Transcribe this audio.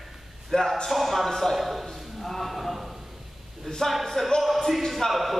that I taught my disciples. The disciples said, Lord, teach us how to pray.